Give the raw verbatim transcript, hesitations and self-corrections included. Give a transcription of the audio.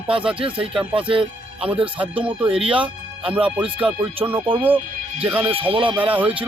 Campus আছে, সেই ক্যাম্পাসে আমাদের সাধ্যমতো এরিয়া আমরা পরিষ্কার পরিচ্ছন্ন করব, যেখানে সবলা মেলা হয়েছিল।